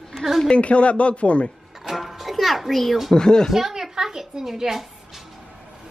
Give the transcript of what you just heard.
And kill that bug for me. It's not real. Show them your pockets in your dress.